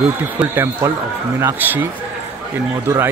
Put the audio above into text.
Beautiful temple of Meenakshi in Madurai.